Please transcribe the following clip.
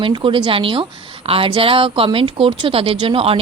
Comment করে জানিও। আর যারা কমেন্ট করছো তাদের জন্য অনেক।